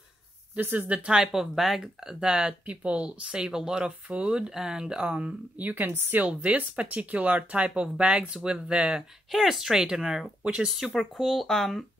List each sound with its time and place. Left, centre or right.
0.7 s speech: right
1.1 s speech: centre
2.6 s speech: right
5.6 s speech: right
5.9 s speech: right
6.1 s speech: right
9.3 s speech: centre
10.4 s speech: right
11.1 s speech: centre